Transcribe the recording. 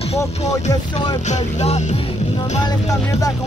Poco y eso es verdad. Normal esta mierda.